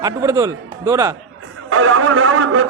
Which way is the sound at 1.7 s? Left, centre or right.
Right.